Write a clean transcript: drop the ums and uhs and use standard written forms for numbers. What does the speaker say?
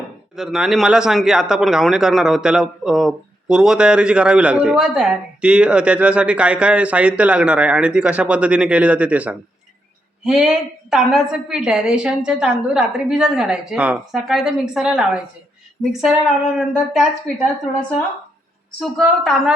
तर नानी, मला सांग की आता आपण घावणे करणार आहोत, त्याला पूर्वतयारी जी करावी लागते, पूर्वतयारी. ती त्याच्यासाठी काय काय साहित्य लागणार आहे आणि ती कशा पद्धतीने केली जाते ते सांग. हे तांदळाचं पीठ आहे. रेशनचे तांदूळ रात्री भिजत घालायचे. सकाळी ते मिक्सरला लावायचे. मिक्सरला लावल्यानंतर त्याच पिठात थोडंसं सुकं तांदळाचं.